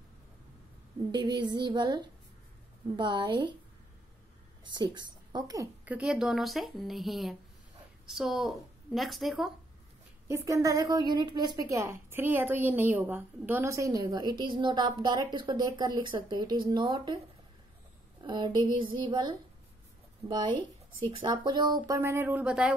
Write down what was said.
divisible by 6। Okay, क्योंकि ये दोनों से नहीं है। सो नेक्स्ट देखो, इसके अंदर देखो यूनिट प्लेस पे क्या है, 3 है, तो ये नहीं होगा, दोनों से ही नहीं होगा। It is not, आप डायरेक्ट इसको देखकर लिख सकते हो, it is not divisible by 6। आपको जो ऊपर मैंने रूल बताया।